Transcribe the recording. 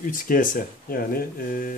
3GS yani.